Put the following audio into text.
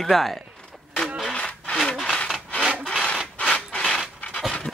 Like that.